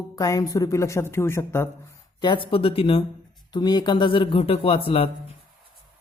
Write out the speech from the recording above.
कायमस्वरूपी लक्षात ठेवू शकतात. त्याच पद्धतीनं तुम्ही एखादा जर घटक वाचलात.